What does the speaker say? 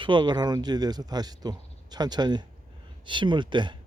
수확을 하는지에 대해서 다시 또 찬찬히 심을 때.